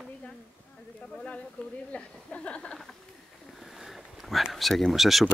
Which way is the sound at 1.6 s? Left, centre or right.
Left.